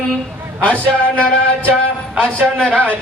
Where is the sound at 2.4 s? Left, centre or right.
Centre.